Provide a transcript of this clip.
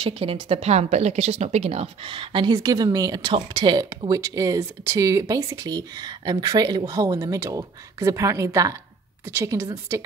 Chicken into the pan, but look, it's just not big enough. And he's given me a top tip, which is to basically create a little hole in the middle, because apparently that the chicken doesn't stick.